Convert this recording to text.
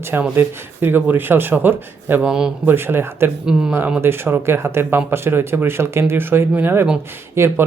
আমাদের দীর্ঘ বরিশাল শহর এবং বরিশালের হাতের আমাদের সড়কের হাতের বাম পাশে রয়েছে বরিশাল কেন্দ্রীয় শহীদ মিনার এবং এরপরে।